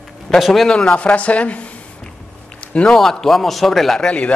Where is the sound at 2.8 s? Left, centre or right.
Centre.